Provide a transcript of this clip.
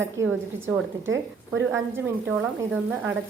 ഇളക്കി യോജിപ്പിച്ച് കൊടുത്തിട്ട് ഒരു 5 മിനിറ്റോളം ഇതൊന്ന് അടച്ച്